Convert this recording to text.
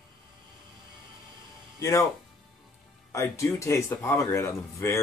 You know, I do taste the pomegranate on the very,